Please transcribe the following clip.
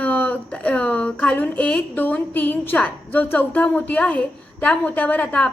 खालून 1 2 3 4 जो चौथा मोती आहे त्या मोत्यावर आता.